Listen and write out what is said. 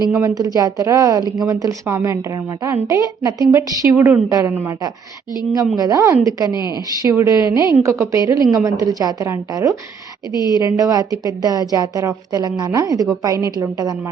లింగమంతుల జాతర, లింగమంతుల స్వామి అంటారనమాట. అంటే నథింగ్ బట్ శివుడు ఉంటారనమాట. లింగం కదా, అందుకనే శివుడునే ఇంకొక పేరు లింగమంతుల జాతర అంటారు. ఇది రెండవ అతిపెద్ద జాతర ఆఫ్ తెలంగాణ. ఇదిగో పైన ఇట్లా ఉంటుంది.